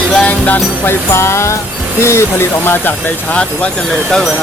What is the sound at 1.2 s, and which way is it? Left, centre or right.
Speech, left.